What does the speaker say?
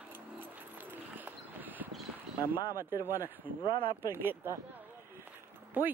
My mama didn't want to run up and get the boy.